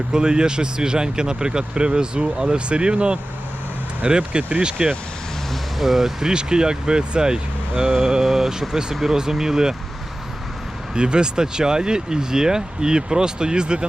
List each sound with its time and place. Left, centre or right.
0.1 s speech: right
4.2 s speech: right
4.6 s speech: right
5.8 s speech: centre
6.3 s speech: right
8.2 s speech: centre
10.9 s speech: right